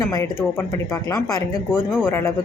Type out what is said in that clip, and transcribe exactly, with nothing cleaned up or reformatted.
நம்ம எடுத்து ஓப்பன் பண்ணி பார்க்கலாம். பாருங்கள், கோதுமை ஓரளவுக்கு.